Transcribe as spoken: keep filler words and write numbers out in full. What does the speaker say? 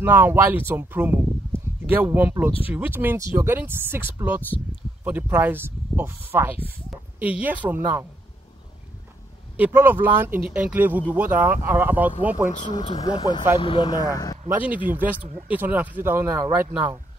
Now, while it's on promo, you get one plot free, which means you're getting six plots for the price of five. A year from now, a plot of land in the enclave will be worth around about one point two to one point five million naira. Imagine if you invest eight hundred fifty thousand naira right now.